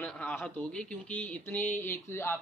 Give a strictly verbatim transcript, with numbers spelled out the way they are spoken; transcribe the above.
आहत हो गए, क्योंकि इतने एक आप।